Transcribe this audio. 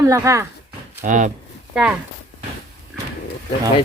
แล้วค่ะ ครับ จ้า เอา